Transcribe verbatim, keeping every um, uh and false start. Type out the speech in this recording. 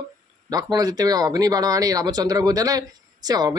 ଲକ୍ଷ୍ମଣ ଯେତେବେଳେ ଅଗ୍ନିବାଣ ଆଣି ରାମଚନ୍ଦ୍ରଙ୍କୁ ଦେଲେ, ସେ।